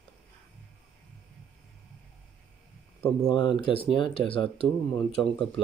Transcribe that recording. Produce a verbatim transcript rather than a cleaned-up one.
Pembuangan gasnya ada satu moncong ke belakang.